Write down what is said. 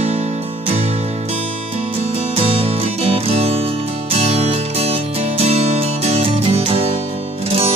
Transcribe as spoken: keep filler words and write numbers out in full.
(no speech)